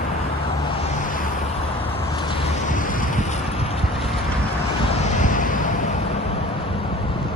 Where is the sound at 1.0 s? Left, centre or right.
Left.